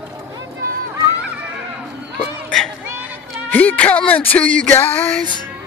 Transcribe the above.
He coming to you guys.